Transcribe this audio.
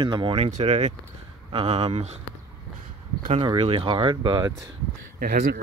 In the morning today, kind of really hard, but it hasn't.